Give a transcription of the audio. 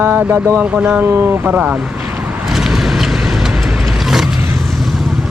Gagawan ko ng paraan.